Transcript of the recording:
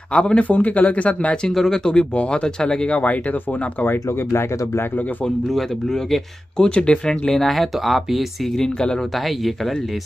आप अपने फ़ोन के कलर के साथ मैचिंग करोगे तो भी बहुत अच्छा लगेगा। व्हाइट है तो फ़ोन आपका व्हाइट लोगे, ब्लैक है तो ब्लैक लोगे, फ़ोन ब्लू है तो ब्लू लोगे। कुछ डिफरेंट लेना है तो आप ये सी ग्रीन कलर होता है, ये कलर ले।